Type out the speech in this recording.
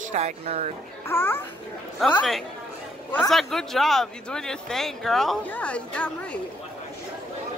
Hashtag nerd. Huh? Nothing. What? I said good job. You're doing your thing, girl. Yeah, you damn right.